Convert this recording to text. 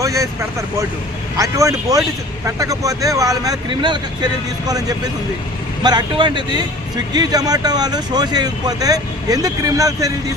చేసి పెడతారు బోర్డు. అటువంటి బోర్డు పెట్టకపోతే వాళ్ళ మీద క్రిమినల్ చర్యలు తీసుకోవాలని చెప్పేసి ఉంది. మరి అటువంటిది స్విగ్గీ జొమాటో వాళ్ళు షో చేయకపోతే ఎందుకు క్రిమినల్ చర్యలు?